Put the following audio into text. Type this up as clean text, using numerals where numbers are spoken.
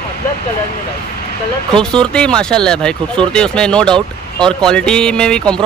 अलग कलर में भाई, कलर खूबसूरती माशाल्लाह है भाई, खूबसूरती उसमें नो डाउट, और क्वालिटी में भी।